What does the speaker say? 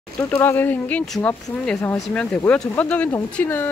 똘똘하게 생긴 중화품 예상하시면 되고요. 전반적인 덩치는